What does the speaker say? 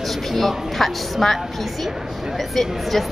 HP TouchSmart PC. That's it, it's just